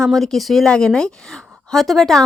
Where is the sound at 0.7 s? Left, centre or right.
Centre.